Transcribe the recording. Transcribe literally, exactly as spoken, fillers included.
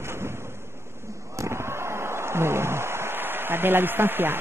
Muy bien. De la distancia.